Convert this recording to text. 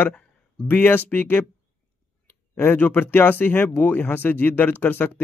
BSP के जो प्रत्याशी हैं वो यहाँ से जीत दर्ज कर सकते।